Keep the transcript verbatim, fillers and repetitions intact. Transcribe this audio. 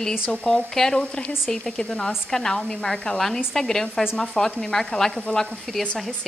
Delícia ou qualquer outra receita aqui do nosso canal, me marca lá no Instagram, faz uma foto, me marca lá que eu vou lá conferir a sua receita.